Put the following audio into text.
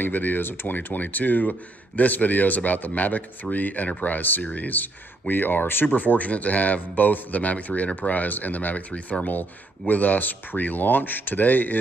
Videos of 2022. This video is about the Mavic 3 Enterprise series. We are super fortunate to have both the Mavic 3 Enterprise and the Mavic 3 Thermal with us pre-launch. Today